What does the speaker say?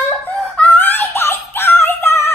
Ai, 10 cartas!